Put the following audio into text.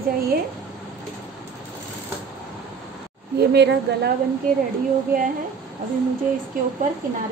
जाइए। ये मेरा गला बन के रेडी हो गया है। अभी मुझे इसके ऊपर किनारे।